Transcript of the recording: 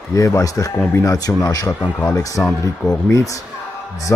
Եվ այստեղ կոմբինացիոն աշխատանք Ալեքսանդրի կողմից։